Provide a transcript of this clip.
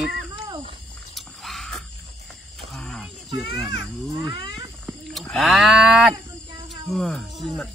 ជាតិណាស់បងអើយ បាទ។ ស៊ីមាត់។